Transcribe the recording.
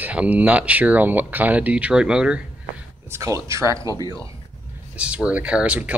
I'm not sure on what kind of Detroit motor. It's called a trackmobile. This is where the cars would come.